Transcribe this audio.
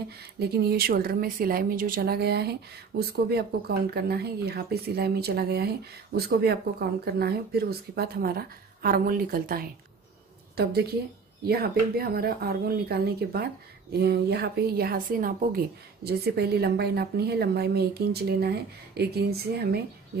लेकिन ये शोल्डर में सिलाई में जो चला गया है उसको भी आपको काउंट करना है। यहाँ पे सिलाई में चला गया है उसको भी आपको काउंट करना है। फिर उसके बाद हमारा आर्महोल निकलता है। तब देखिए यहाँ पे भी हमारा आर्महोल निकालने के बाद यहाँ पे यहाँ से नापोगे, जैसे पहले लंबाई नापनी है, लंबाई में 1 इंच लेना है, 1 इंच से हमें।